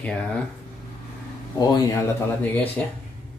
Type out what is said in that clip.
Ya. Oh, ini alat-alatnya guys ya.